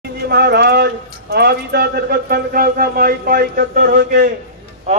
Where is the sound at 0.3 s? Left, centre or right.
Right.